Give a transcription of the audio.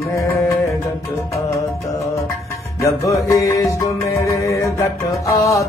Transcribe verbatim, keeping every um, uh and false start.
मेरे घट आता, जब इश्क मेरे घट आता।